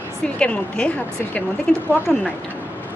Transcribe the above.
সিল্কের মধ্যে, হাফ সিল্কের মধ্যে, কিন্তু কটন না এটা।